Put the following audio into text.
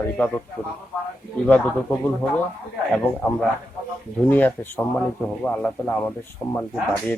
ইবাদত করি, ইবাদতও কবুল হবে এবং আমরা দুনিয়াতে সম্মানিত হব। আল্লাহ তাআলা আমাদের সম্মানকে বাড়িয়ে।